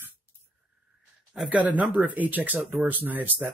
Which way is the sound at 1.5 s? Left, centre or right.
Right.